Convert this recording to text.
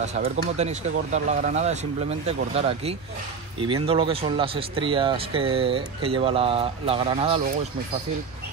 Para saber cómo tenéis que cortar la granada es simplemente cortar aquí y viendo lo que son las estrías que lleva la granada, luego es muy fácil.